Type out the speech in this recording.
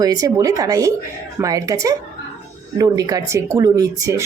হয়েছে বলে তারা এই মায়ের কাছে ডন্ডি কাটছে, কুলো নিচ্ছে।